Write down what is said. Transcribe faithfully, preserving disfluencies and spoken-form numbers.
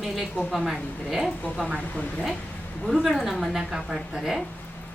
ಮೇಲೆ ಕೋಪ ಮಾಡಿದರೆ, ಕೋಪ ಮಾಡಿಕೊಂಡ್ರೆ ಗುರುಗಳು ನಮ್ಮನ್ನು ಕಾಪಾಡ್ತಾರೆ.